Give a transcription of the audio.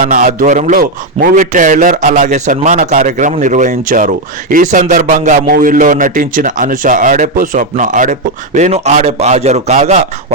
ఆధ్వర్యంలో movie trailer అలాగే సన్మాన కార్యక్రమం నిర్వహించారు. ఈ సందర్భంగా మూవీలో నటించిన అనుష ఆడెపు, స్వప్న ఆడెపు, వేణు ఆడెపు హాజరు కాగా.